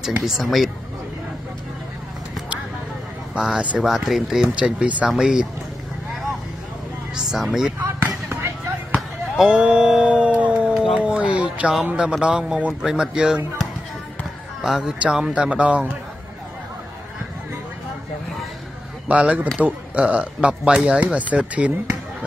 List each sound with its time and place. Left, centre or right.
0.0 s speech: centre
3.3 s speech: centre
7.2 s speech: centre
8.3 s basketball bounce: right
8.9 s a sound: centre
10.7 s a sound: centre
11.0 s a sound: centre
11.7 s speech: centre
14.6 s speech: centre
19.0 s speech: centre